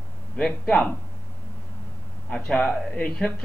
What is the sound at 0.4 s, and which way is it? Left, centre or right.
Speech, centre.